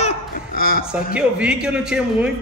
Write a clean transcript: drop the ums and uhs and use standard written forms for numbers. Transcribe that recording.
Só que eu vi que eu não tinha muito.